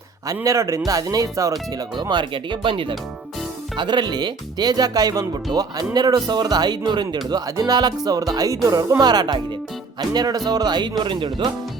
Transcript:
12ರಿಂದ 15,000 ಚೀಲಗಳು ಮಾರ್ಕೆಟ್ಗೆ ಬಂದಿದ್ದಾವೆ. ಅದರಲ್ಲಿ ತೇಜಕಾಯಿ ಬಂದ್ಬಿಟ್ಟು 12,500ರಿಂದ ಹಿಡಿದು 14,500ವರೆಗೂ ಮಾರಾಟ ಆಗಿದೆ. 12,500ರಿಂದ ಹಿಡಿದು.